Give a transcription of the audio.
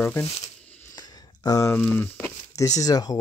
Broken. This is a